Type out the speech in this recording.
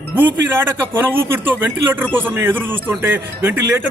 ఊపిరాడక కొన ఊపిరితో వెంటిలేటర్ కోసం మేము ఎదురు చూస్తుంటే వెంటిలేటర్.